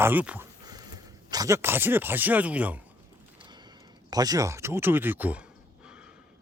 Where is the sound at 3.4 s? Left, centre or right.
Centre.